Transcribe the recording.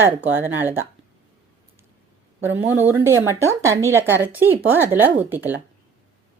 இருக்கும். அதனால தான் ஒரு 3 உருண்டையை மட்டும் தண்ணியில் கரைச்சி இப்போ அதில் ஊற்றிக்கலாம்.